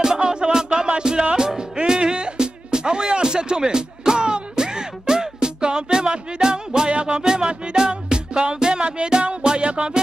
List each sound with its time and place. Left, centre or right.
0.0 s music: right